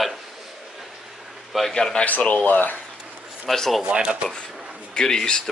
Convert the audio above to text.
But I got a nice little lineup of goodies to